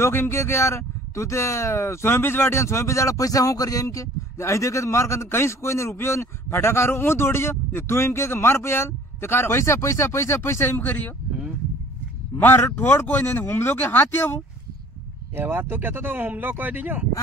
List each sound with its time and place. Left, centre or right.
0.0 s speech: left
12.4 s speech: left
15.3 s speech: right